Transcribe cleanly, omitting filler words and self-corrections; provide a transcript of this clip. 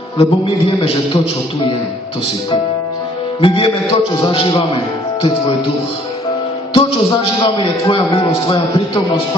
Lebo my vieme, že to, čo tu je, to si Ty. My vieme, to, čo zažívame, to je Tvoj duch. To, čo zažívame, je Tvoja milosť, Tvoja prítomnosť.